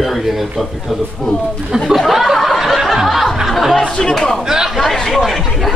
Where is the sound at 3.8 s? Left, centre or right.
Left.